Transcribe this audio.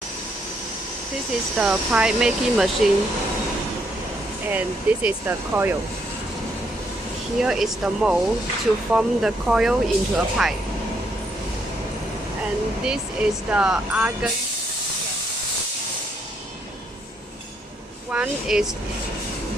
This is the pipe making machine, and this is the coil. Here is the mold to form the coil into a pipe. And this is the argon gas. One is